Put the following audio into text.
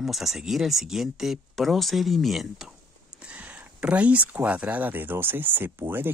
Vamos a seguir el siguiente procedimiento. Raíz cuadrada de 12 se puede